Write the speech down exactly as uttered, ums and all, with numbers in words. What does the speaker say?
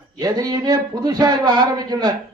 எதையுமே புதுசா இவ ஆரம்பிக்கல.